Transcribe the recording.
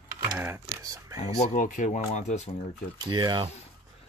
That is amazing. And what little kid wouldn't want this when you were a kid? Yeah.